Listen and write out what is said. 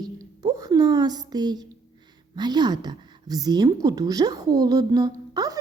Пухнастий. Малята, взимку дуже холодно, а